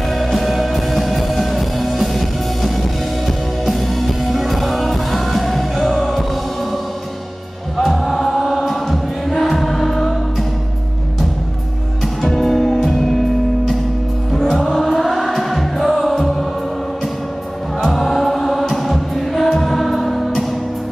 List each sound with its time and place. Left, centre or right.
0.1 s music: centre
7.7 s music: centre
12.0 s music: centre
14.3 s music: centre
17.9 s music: centre